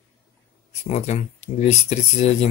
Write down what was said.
Смотрим. 231.